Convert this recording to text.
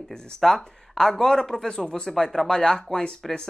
Tá? Agora, professor, você vai trabalhar com a expressão.